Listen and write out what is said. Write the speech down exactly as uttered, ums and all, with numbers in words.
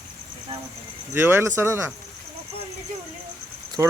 जेवायला चला ना. थोडं.